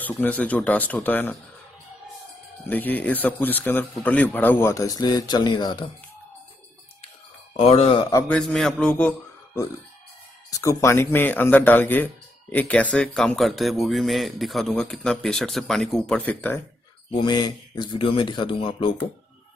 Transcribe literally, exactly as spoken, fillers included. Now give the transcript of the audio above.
सूखने से जो डस्ट होता है ना, देखिए ये सब कुछ इसके अंदर टोटली भरा हुआ था, इसलिए चल नहीं रहा था। और अब गाइस मैं आप लोगों को इसको पानी में अंदर डाल के ये कैसे काम करते हैं वो भी मैं दिखा दूंगा, कितना प्रेशर से पानी को ऊपर फेंकता है वो मैं इस वीडियो में दिखा दूंगा आप लोगों को।